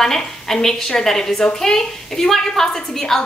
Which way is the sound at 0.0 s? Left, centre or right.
Centre.